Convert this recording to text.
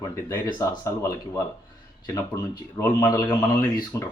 ధైర్య సాహసాలు వాళ్ళకి ఇవ్వాలి. చిన్నప్పటి నుంచి రోల్ మోడల్గా మనల్ని తీసుకుంటారు.